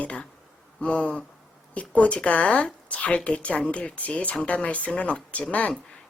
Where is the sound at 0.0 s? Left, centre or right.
Left.